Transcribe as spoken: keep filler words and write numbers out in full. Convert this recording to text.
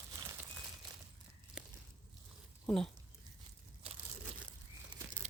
พู้นน่ะ